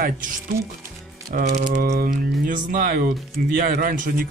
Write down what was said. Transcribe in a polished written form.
5 штук. Не знаю, я раньше